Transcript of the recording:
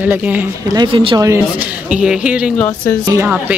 लगे हैं, life insurance, ये हियरिंग लॉसेस, यहाँ पे।